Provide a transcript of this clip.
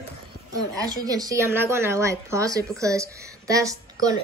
As you can see, I'm not gonna like pause it because that's gonna.